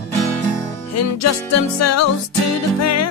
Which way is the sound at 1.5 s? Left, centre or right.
Left.